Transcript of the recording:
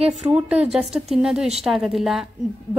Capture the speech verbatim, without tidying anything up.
Fruit just ತಿನ್ನೋದು ಇಷ್ಟ ಆಗೋದಿಲ್ಲ.